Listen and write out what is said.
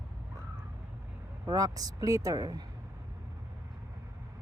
Rock splitter.